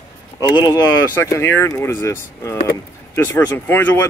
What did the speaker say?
A little section here. What is this? Just for some coins or whatnot.